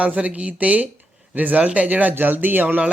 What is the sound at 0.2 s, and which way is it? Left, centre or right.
Speech, right.